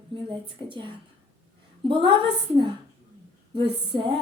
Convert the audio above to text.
Мілецька Діана. Була весна, весела.